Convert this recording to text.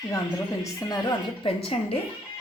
ఇవి అందరూ పెంచుతున్నారు, అందరూ పెంచండి.